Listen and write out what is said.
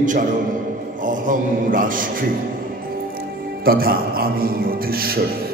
চরণ অহং রাষ্ট্রী তথা আমি অধীশ্বরী।